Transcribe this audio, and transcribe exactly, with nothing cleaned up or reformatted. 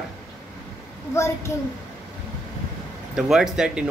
Working. The words that denote.